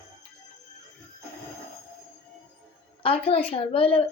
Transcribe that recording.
Arkadaşlar böyle.